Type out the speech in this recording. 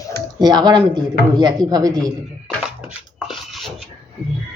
এই আবার আমি দিয়ে দেবো, ওই একইভাবে দিয়ে দেবো।